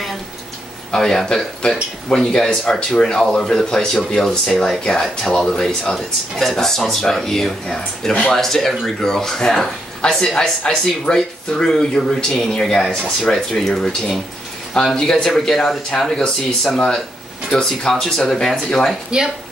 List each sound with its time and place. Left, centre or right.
0.9 s speech: centre
19.0 s speech: centre